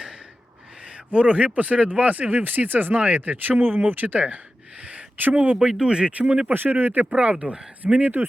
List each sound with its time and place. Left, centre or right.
0.9 s a sound: right
1.5 s speech: right
5.8 s speech: right
6.5 s speech: right
7.1 s speech: right
8.0 s speech: right